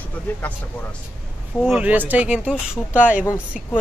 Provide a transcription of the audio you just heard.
সুতা দিয়ে কাজটা করা আছে। ফুল ড্রেসটাই কিন্তু সুতা এবং সিকোয়েন্স।